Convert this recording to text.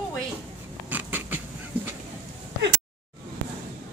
Away.